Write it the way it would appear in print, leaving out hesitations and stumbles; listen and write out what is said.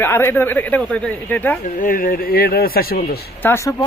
আর এটা এটা কত? এটা এটা এটা এটা 450। 400।